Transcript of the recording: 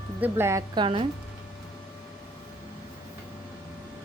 ഇത് ബ്ലാക്കാണ്.